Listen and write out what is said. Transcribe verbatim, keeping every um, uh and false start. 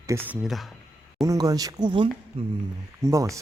먹겠습니다. 오는 거 한 십구 분? 음, 금방 왔어요.